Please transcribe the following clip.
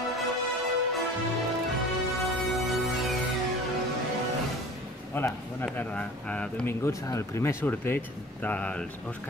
Hola, bona tarda. Benvinguts al primer sorteig dels Oscars.